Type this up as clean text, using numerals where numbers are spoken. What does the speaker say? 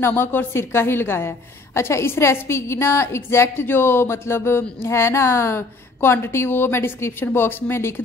नमक और सिरका ही लगाया है। अच्छा, इस रेसिपी की ना एग्जैक्ट जो मतलब है ना क्वांटिटी, वो मैं डिस्क्रिप्शन बॉक्स में लिख।